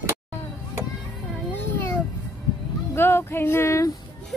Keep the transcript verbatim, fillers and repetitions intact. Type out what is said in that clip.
Go, Kaina.